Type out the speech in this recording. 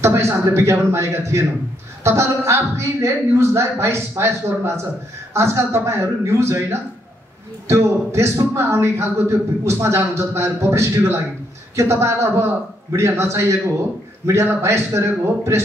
तपाईँसँग हामीले विज्ञापन मागेका थिएनौँ। तपाईँहरू आफैले न्युजलाई बायस गर्नुभएको छ। आजकल तपाईँहरू न्युज होइन, त्यो फेसबुकमा आउने खालको त्यो उसमा जानुहुन्छ तपाईँहरू पब्लिसिटीको लागि। के तपाईँहरूलाई अब मिडिया नचाहिएको हो? मिडियालाई बायस गरेको हो? प्रेस।